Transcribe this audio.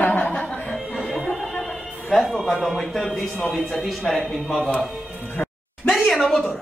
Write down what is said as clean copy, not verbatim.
Befogadom, hogy több disznóviccet ismerek, mint maga. Mert ilyen a motor.